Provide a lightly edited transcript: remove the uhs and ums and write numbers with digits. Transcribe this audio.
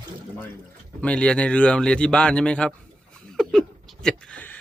ไม่ ไม่เลียในเรือเลียที่บ้านใช่ไหมครับ